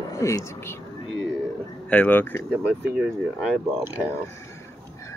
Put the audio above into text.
He's cute. Yeah. Hey, look. Got my finger in your eyeball, pal.